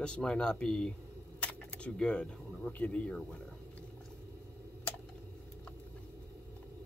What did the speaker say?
This might not be too good on the Rookie of the Year winner.